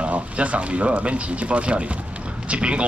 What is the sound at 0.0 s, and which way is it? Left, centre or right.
Speech, right.